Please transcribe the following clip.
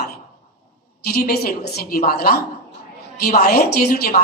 တယ်ဒီမိတ်ဆွေတို့အဆင်ပြေပါသလား။ပြေပါတယ်ကျေးဇူးတင်ပါ။